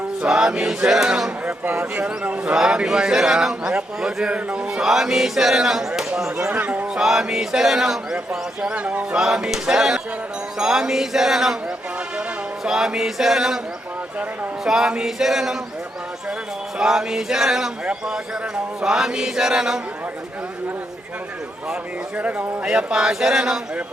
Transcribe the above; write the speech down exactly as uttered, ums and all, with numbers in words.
స్వామి శరణం. అయ్యప్ప శరణం. స్వామి శరణం. అయ్యప్ప శరణం. స్వామి శరణం. స్వామి శరణం. అయ్యప్ప శరణం. స్వామి శరణం. స్వామి శరణం. అయ్యప్ప శరణం. స్వామి శరణం. అయ్యప్ప శరణం. స్వామి శరణం. అయ్యప్ప శరణం. స్వామి శరణం. స్వామి శరణం. అయ్యప్ప శరణం. స్వామి శరణం. స్వామి శరణం. అయ్యప్ప శరణం.